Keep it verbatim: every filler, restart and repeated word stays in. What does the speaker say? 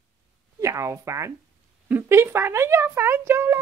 又反，唔俾反啦，又反咗啦。